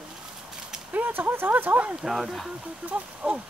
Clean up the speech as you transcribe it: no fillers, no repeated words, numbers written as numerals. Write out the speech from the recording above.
哎呀，走啦走啦走啦！走走。哦。